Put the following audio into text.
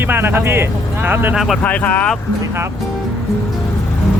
มากนะครับพี่ครับเดินทางปลอดภัยครับสวัสดีครับ